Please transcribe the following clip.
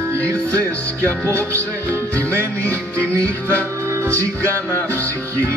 Ήρθες κι απόψε ντυμένη τη νύχτα, τσιγκάνα ψυχή.